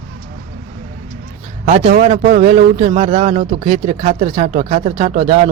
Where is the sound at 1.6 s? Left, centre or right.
Right.